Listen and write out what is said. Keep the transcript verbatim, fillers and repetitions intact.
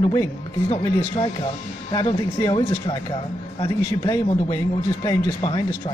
The wing, because he's not really a striker. And I don't think Theo is a striker. I think you should play him on the wing or just play him just behind the striker.